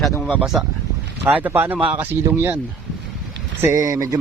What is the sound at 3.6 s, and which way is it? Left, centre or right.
Speech, right.